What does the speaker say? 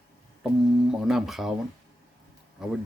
ต้มเอาน้ำขาวมัน เอาไป